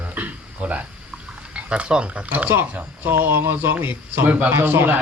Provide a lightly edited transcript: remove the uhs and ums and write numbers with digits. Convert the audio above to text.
โคราช ปากซ่องปาก ปากซ่องซองซองอีกสอง เหมือนปากซ่องโคราช